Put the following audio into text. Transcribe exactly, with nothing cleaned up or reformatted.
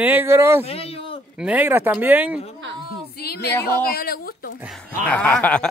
Negros, negras también. Sí, me dijo que yo le gusto. Ah.